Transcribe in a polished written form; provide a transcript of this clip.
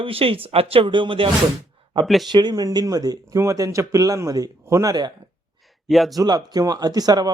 याविषयीच आजच्या व्हिडिओमध्ये आपण आपल्या शेळी मेंढींमध्ये किंवा त्यांच्या पिल्लांमध्ये होणाऱ्या या जुलाब किंवा अतिसाराबाबत.